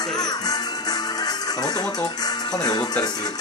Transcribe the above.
もともとかなり踊ったりする。